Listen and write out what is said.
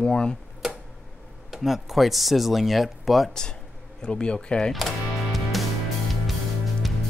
Warm. Not quite sizzling yet, but it'll be okay.